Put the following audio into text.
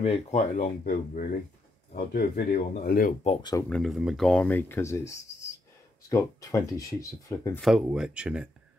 Be quite a long build, really. I'll do a video on a little box opening of the Mogami because it's got 20 sheets of flipping photo etch in it.